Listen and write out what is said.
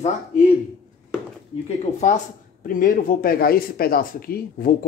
Ele. E o que que eu faço? Primeiro vou pegar esse pedaço aqui, vou